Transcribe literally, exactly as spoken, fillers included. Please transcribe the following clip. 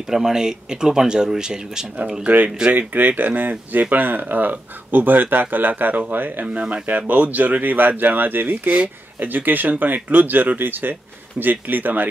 પ્રમાણે એટલું પણ જરૂરી છે, education. Great, great, great. અને જે પણ ઉભરતા કલાકારો હોય એમના માટે આ બહુ જ જરૂરી વાત જાણવા જેવી કે એજ્યુકેશન પણ એટલું જ જરૂરી છે જેટલી તમારી.